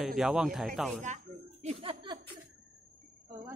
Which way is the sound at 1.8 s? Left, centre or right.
Right.